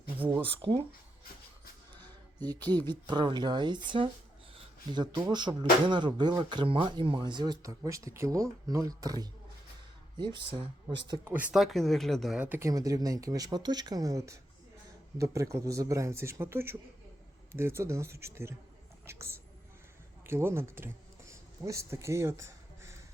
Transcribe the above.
Воску, який відправляється для того, щоб людина робила крема і мазі. Ось так, бачите, кіло 0,3. І все. Ось так він виглядає. Такими дрібненькими шматочками. От, до прикладу, забираємо цей шматочок. 994. Чикс. Кіло 0,3. Ось такий от.